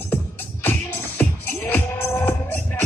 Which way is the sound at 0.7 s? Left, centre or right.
Left.